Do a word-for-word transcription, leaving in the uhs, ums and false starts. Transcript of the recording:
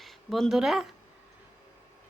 বন্ধুরা।